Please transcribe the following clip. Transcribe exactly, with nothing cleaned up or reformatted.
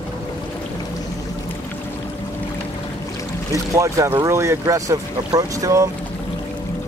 These plugs have a really aggressive approach to them.